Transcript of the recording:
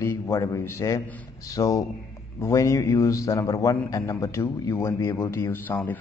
Whatever you say. So when you use the number 1 and number 2, you won't be able to use sound effects.